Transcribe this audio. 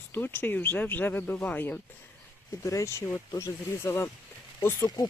Ростучий вже вибиває. І, до речі, от теж зрізала осоку.